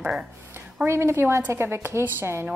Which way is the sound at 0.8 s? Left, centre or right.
Right.